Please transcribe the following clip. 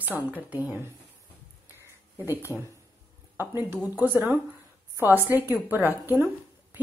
पसंद करते हैं। ये देखें, अपने दूध को ज़रा फासले के ऊपर रख के ना।